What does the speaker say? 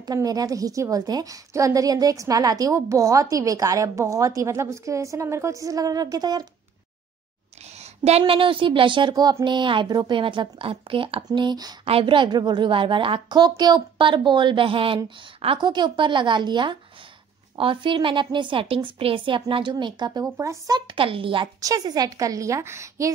मतलब मेरे यहाँ तो हिकी बोलते हैं, जो अंदर ही अंदर एक स्मेल आती है वो बहुत ही बेकार है, बहुत ही, मतलब उसकी वजह से ना मेरे को अच्छे से लगने लग गया था यार। Then मैंने उसी ब्लशर को अपने आईब्रो पे, मतलब आपके अपने आईब्रो बोल रही हूँ बार बार, आँखों के ऊपर बोल बहन, आँखों के ऊपर लगा लिया। और फिर मैंने अपने सेटिंग स्प्रे से अपना जो मेकअप है वो पूरा सेट कर लिया, अच्छे से सेट कर लिया। ये।